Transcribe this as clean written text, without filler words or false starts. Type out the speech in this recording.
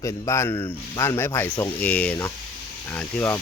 เป็นบ้านไม้ไผ่ทรงเอเนาะ ที่ว่า